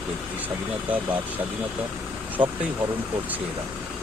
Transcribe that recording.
ব্যক্তি স্বাধীনতা, বাক স্বাধীনতা সবটাই হরণ করছে এরা।